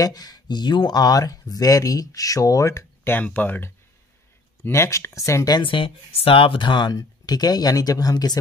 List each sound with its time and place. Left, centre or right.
0.0 s speech: left
4.6 s speech: left
5.5 s speech: left
7.0 s speech: left